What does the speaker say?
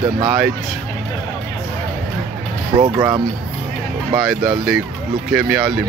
The night program by the Leukemia.